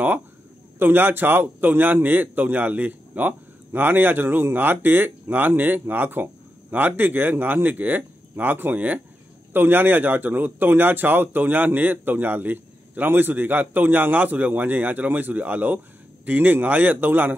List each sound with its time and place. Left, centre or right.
0.7 s a man's voice: right